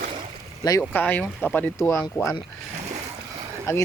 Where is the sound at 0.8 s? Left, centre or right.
Left.